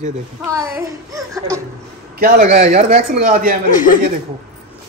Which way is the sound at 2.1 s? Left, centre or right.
Right.